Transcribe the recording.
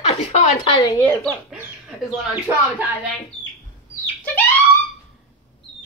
I'm traumatizing you is what I'm traumatizing. Chicken!